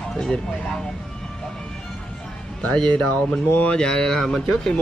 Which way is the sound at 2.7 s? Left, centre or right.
Centre.